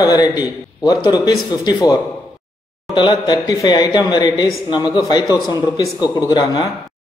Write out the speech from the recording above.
Variety worth ₹54. டோட்டலாக 35 item varieties நமக்கு 5000 ருபீஸ்க்கு கொடுக்குறாங்க.